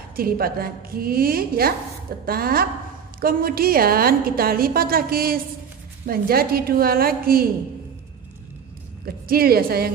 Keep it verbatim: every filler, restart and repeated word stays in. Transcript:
Dilipat lagi ya, tetap. Kemudian kita lipat lagi menjadi dua lagi. Kecil ya sayang.